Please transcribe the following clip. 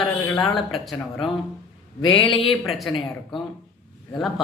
பிரச்சனை வரும், வேலையே பிரச்சனையாக இருக்கும். இதெல்லாம்.